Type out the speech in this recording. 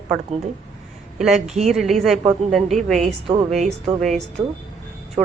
పడుతుంది. ఇలా ఘీ రిలీజ్ అయిపోతుందండి. వేయిస్తూ వేయిస్తూ వేయిస్తూ.